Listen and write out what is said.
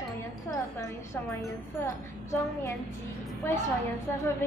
什么颜色等于什么颜色？中年级，为什么颜色会变？